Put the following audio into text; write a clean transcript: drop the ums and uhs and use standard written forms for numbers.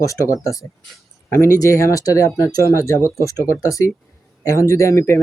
কষ্ট করতেছে। আমি নিজে হ্যামস্টারে আপনার 6 মাস যাবৎ কষ্ট করতেছি। এখন যদি আমি পেমেন্ট।